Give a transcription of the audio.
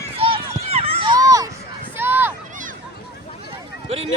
Бери.